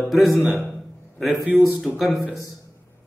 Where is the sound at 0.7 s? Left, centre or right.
Centre.